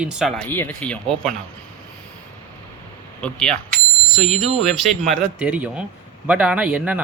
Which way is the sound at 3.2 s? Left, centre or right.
Centre.